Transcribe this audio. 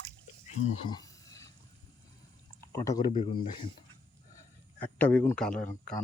হুম হুম কটা করে বেগুন দেখেন, একটা বেগুন কালার কান।